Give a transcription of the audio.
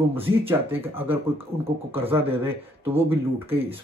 वो मज़ीद चाहते हैं कि अगर कोई उनको कोई कर्जा दे दे तो वो भी लूट के इस।